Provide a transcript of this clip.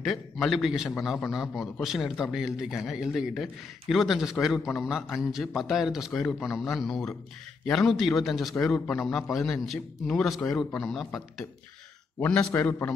Multiplication பண்ணால் போதும். Question எடுத்து அப்படியே எழுதிக்காங்க. எழுதிக்கிட்டு 25 ஸ்கொயர் ரூட் பண்ணோம்னா 5, 10,000 ஸ்கொயர் ரூட் பண்ணோம்னா 100, 225 ஸ்கொயர் ரூட் பண்ணோம்னா 15, 100 ஸ்கொயர் ரூட் பண்ணோம்னா 10, 1 ஸ்கொயர் ரூட் பண்ண.